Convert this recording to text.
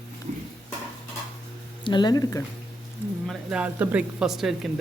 എല്ലാവരും എടുക്കണം. അങ്ങനെ രാവിലത്തെ ബ്രേക്ക്ഫാസ്റ്റ് കഴിക്കുന്നുണ്ട്.